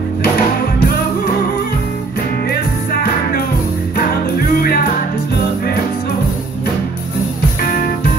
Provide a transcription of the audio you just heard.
That's how I know. Yes, I know. Hallelujah, I just love him so.